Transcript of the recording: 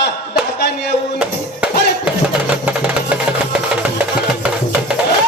ढाका नेऊन. अरे.